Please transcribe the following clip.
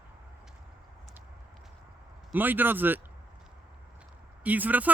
Moi drodzy, i zwracają